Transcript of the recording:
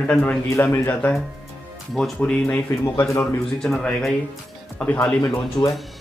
रंगीला मिल जाता है, भोजपुरी नई फिल्मों का चैनल और म्यूजिक चैनल रहेगा ये, अभी हाल ही में लॉन्च हुआ है।